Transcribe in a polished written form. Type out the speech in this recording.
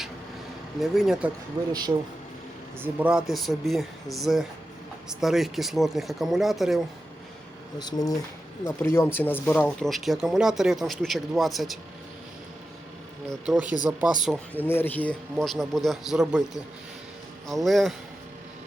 Не виняток, вирішив зібрати собі з старих кислотних акумуляторів. Ось мені на прийомці назбирав трошки акумуляторів, там штучок 20. Трохи запасу енергії можна буде зробити. Але